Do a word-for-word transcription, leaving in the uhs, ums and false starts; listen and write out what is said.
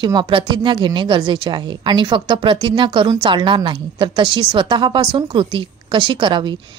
किंवा प्रतिज्ञा घेणे गरजेचे आहे आणि फक्त प्रतिज्ञा करून चालणार नाही, तर तशी स्वतःपासून कृती कशी करावी.